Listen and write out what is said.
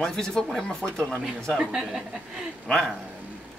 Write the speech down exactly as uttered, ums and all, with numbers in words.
Más difícil fue ponerme fuerte con la niña, ¿sabes? Porque, más,